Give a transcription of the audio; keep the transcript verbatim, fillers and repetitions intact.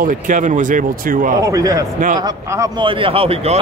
That Kevin was able to. Uh, oh yes. Now, I have, I have no idea how he got.